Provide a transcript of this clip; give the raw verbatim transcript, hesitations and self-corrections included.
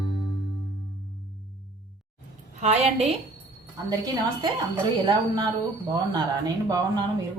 Hi అండి, అందరికీ నమస్తే. అందరూ ఎలా ఉన్నారు? బాగున్నారా? నేను బాగున్నాను, మీరు.